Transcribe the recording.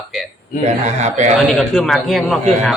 58 8558 อันนี้ก็คือมักแฮงเนาะ คือ